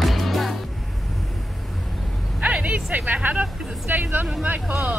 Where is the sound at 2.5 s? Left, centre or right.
Right.